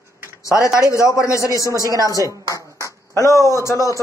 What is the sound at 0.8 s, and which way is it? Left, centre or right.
Speech, left.